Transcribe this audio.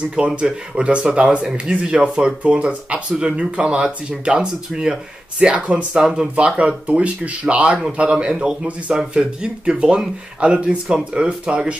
Konnte, und das war damals ein riesiger Erfolg. Pons als absoluter Newcomer hat sich im ganzen Turnier sehr konstant und wacker durchgeschlagen und hat am Ende auch, muss ich sagen, verdient gewonnen. Allerdings kommt 11 Tage